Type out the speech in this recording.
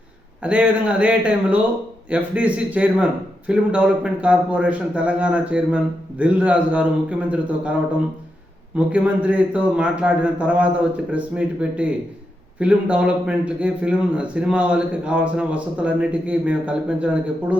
అదేవిధంగా అదే టైంలో FDC chairman, film development corporation Telangana chairman Dil Raju గారు ముఖ్యమంత్రితో కలవటం, ముఖ్యమంత్రితో మాట్లాడిన తర్వాత వచ్చి ప్రెస్ మీట్ పెట్టి ఫిలిం డెవలప్మెంట్కి, సినిమా వాళ్ళకి కావాల్సిన వసతులన్నిటికీ మేము కల్పించడానికి ఎప్పుడూ.